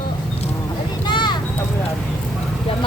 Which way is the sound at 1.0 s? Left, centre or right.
Left.